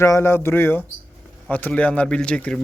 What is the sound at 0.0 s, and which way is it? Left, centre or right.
Speech, left.